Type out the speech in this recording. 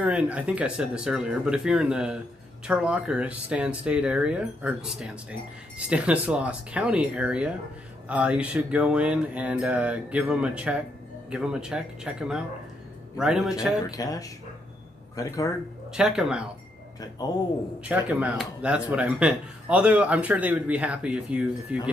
In, I think I said this earlier, but if you're in the Turlock or Stan State area, or Stanislaus County area, you should go in and give them a check, check them out, write them a check, or cash, credit card, check them out. Oh, check them out. That's what I meant. Although I'm sure they would be happy if you